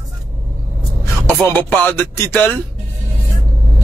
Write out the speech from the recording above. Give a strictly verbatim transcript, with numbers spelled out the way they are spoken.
Of een bepaalde titel.